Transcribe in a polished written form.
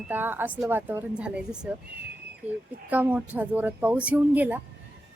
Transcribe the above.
आता असलं वातावरण झालंय जसं की इतका मोठा जोरात पाऊस येऊन गेला.